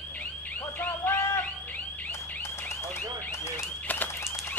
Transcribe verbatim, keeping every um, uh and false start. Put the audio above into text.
Cut top left. How's it going?